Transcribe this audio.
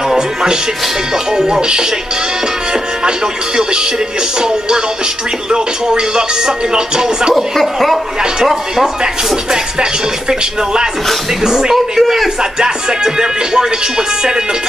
My shit make the whole world shake. I know you feel the shit in your soul. Word on the street, Lil Tory Luck sucking on toes. I did niggas factual facts, factually fictionalizing what niggas say in they raps. I dissected every word that you had said in the